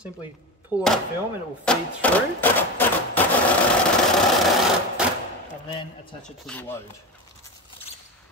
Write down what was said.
Simply pull on the film and it will feed through, and then attach it to the load.